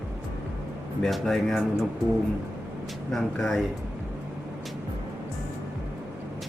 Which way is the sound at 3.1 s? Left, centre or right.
Centre.